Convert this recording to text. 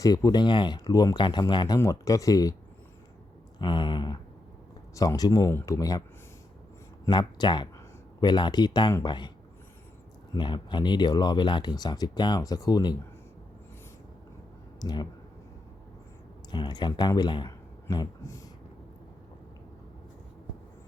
คือพูดได้ง่ายรวมการทำงานทั้งหมดก็คือ2ชั่วโมงถูกไหมครับ นับจากเวลาที่ตั้งไป นะครับ อันนี้เดี๋ยวรอเวลาถึง 39 สักครู่หนึ่ง นะครับ การตั้งเวลานะครับ